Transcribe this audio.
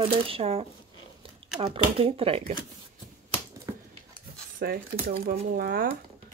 Deixar a pronta entrega. Certo? Então, vamos lá.